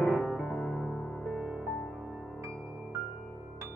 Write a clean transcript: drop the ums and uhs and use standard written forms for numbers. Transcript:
(no speech)